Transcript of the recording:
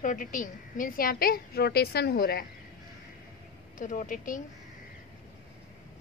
Rotating means यहाँ पे rotation हो रहा है, तो रोटेटिंग।